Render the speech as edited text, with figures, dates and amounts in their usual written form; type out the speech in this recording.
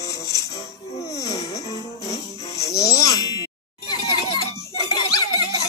Yeah.